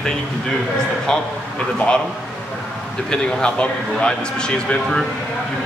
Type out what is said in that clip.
Thing you can do is the pump at the bottom, depending on how bumpy of a ride this machine's been through, you